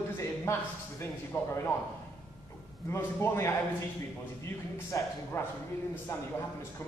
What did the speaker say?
Does it masks the things you've got going on. The most important thing I ever teach people is if you can accept and grasp and really understand that your happiness comes